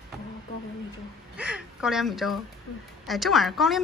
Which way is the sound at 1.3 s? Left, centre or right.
Centre.